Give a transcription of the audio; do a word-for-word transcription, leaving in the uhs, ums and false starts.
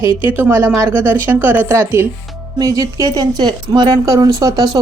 ते तुम्हाला मार्गदर्शन करत राहतील. तुम्ही जितके त्यांचे स्मरण करून स्वतः.